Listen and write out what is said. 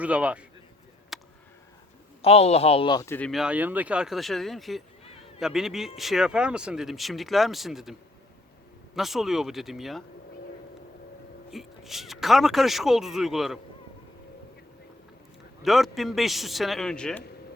Da var. Allah Allah dedim ya. Yanımdaki arkadaşa dedim ki ya beni bir şey yapar mısın dedim. Çimdikler misin dedim. Nasıl oluyor bu dedim ya. Karma karışık oldu duygularım. 4500 sene önce.